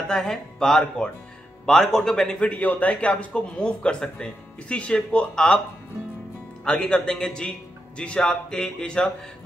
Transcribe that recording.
आता है बार कॉर्ड। बार कॉर्ड का बेनिफिट ये होता है कि आप इसको मूव कर सकते हैं। इसी शेप को आप आगे कर देंगे जी, G sharp, A, A sharp।